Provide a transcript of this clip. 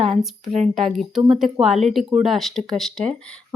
Transparent ಆಗಿತ್ತು ಮತ್ತು quality ಕೂಡ ಅಷ್ಟಕ್ಕಷ್ಟೇ.